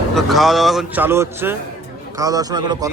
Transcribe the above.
তো খাওয়া দাওয়া এখন চালু হচ্ছে। খাওয়া দাওয়ার সময় কোনো কথা।